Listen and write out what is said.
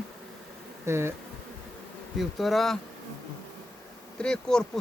Півтора, три корпуси.